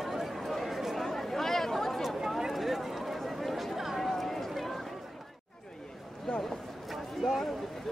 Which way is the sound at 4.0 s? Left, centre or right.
Centre.